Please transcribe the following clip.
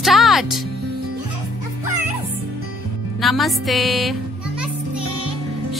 Start. Yes, of course. Namaste. Namaste.